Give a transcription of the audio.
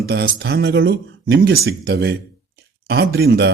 ಸ್ಥಾನಗಳು ನಿಮಗೆ ಸಿಗ್ತವೆ. ಆದ್ರಿಂದ.